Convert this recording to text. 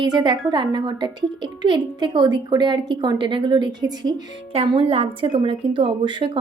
এই যে দেখো রান্নাঘরটা ঠিক একটু এদিক থেকে ওদিক করে আর কি কন্টেনারগুলো রেখেছি, কেমন লাগছে তোমরা কিন্তু অবশ্যই।